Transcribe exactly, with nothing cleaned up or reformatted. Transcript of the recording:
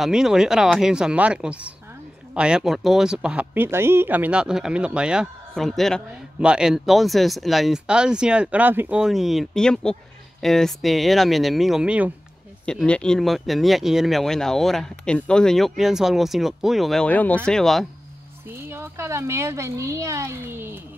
Camino, yo trabajé en San Marcos, Ah, sí. Allá por todo eso, Pajapita, ahí caminando ese camino para allá, frontera. Va, entonces la distancia, el tráfico y el tiempo, este, era mi enemigo mío. Que tenía que irme, tenía que irme a buena hora. Entonces yo pienso algo así lo tuyo, veo yo, no sé, va. Sí, yo cada mes venía y.